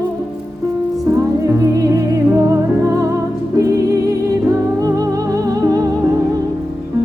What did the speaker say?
살기 원합니다.